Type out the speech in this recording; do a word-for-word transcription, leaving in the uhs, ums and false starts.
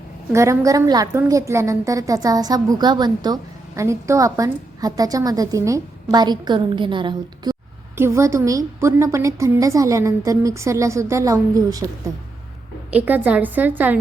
गरम गरम लाटून घेतल्यानंतर त्याचा असा भुगा बनतो आणि तो आपण हाताच्या मदतीने बारीक करून घेणार आहोत किंवा तुम्ही पूर्णपणे थंड झाल्यानंतर मिक्सरला सुद्धा लावून घेऊ शकता. एका जाडसर चाळणी.